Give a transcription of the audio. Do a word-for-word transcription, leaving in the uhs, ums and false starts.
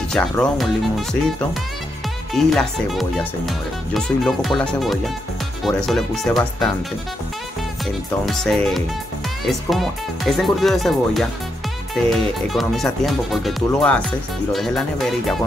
Chicharrón, un limoncito y la cebolla, señores. Yo soy loco con la cebolla, por eso le puse bastante. Entonces, es como ese encurtido de cebolla te economiza tiempo porque tú lo haces y lo dejas en la nevera y ya cuando